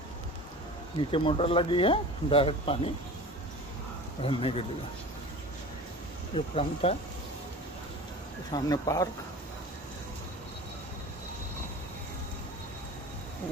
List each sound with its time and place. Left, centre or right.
1.1 s speech: centre
4.2 s speech: centre
6.3 s speech: centre
8.5 s speech: centre